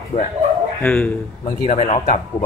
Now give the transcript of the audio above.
ด้วย เออ บางทีเราไปล้อกลับกู